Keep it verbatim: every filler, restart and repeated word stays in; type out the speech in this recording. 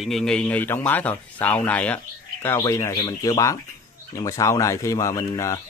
Nghi nghi nghi trong máy thôi. Sau này á, cái a vê này thì mình chưa bán, nhưng mà sau này khi mà mình.